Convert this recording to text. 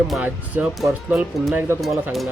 माझं पर्सनल पुन्हा एकदा तुम्हाला सांगणार.